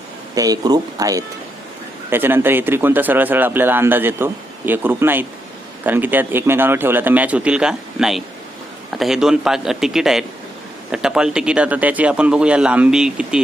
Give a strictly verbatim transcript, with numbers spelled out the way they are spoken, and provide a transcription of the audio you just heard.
त्या एकरूप आहेत. त्याच्यानंतर हे त्रिकोण तर सरळ सरळ आपल्याला अंदाज येतो, एकरूप नाहीत, कारण की त्यात एकमेकांवर ठेवला तर मॅच होतील का? नाही. आता हे दोन पा तिकीट आहेत, तर टपाल तिकीट आता त्याची आपण बघूया लांबी किती.